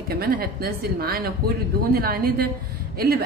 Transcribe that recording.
كمان هتنزل معانا كل الدهون العنيده اللي.